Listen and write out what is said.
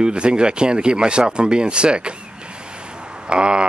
Do the things I can to keep myself from being sick.